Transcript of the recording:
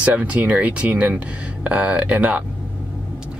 17 or 18 and up.